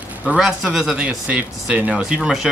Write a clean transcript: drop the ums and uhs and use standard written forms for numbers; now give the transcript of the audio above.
The rest of this, I think, is safe to say no. Is he from a show?